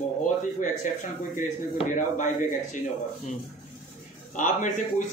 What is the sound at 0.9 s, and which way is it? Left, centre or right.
A man's voice, left.